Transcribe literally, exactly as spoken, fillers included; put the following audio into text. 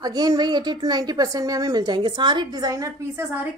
Again वही eighty two ninety percent में हमें मिल जाएंगे। सारे डिजाइनर पीस है, सारे।